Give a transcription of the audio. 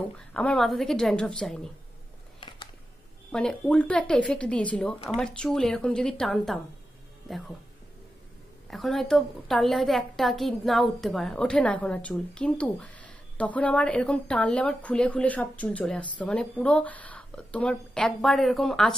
আমার মাথা থেকে ড্যান্ড্রফ যায়নি, মানে উল্টো একটা এফেক্ট দিয়েছিল। আমার চুল এরকম যদি টানতাম, দেখো এখন হয়তো টানলে হয়তো একটা কি না উঠতে পারে, ওঠে না এখন আর চুল, কিন্তু তখন আমার এরকম টানলে আমার খুলে খুলে সব চুল চলে আসতো, মানে পুরো তোমার একবার এরকম।